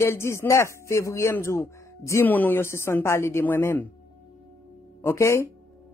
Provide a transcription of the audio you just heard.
Le 19 fevriye m di w, di moun ou yo sispann pale de mwen menm. Ok?